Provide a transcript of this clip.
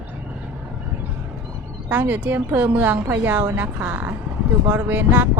ตั้งอยู่ที่อำเภอเมืองพะเยานะคะ อยู่บริเวณหน้า